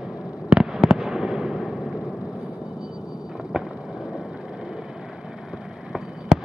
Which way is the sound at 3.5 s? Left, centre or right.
Centre.